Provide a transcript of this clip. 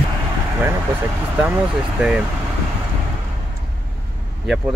Bueno, pues aquí estamos, ya podemos.